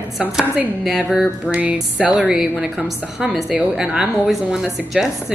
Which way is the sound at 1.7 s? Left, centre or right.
Centre.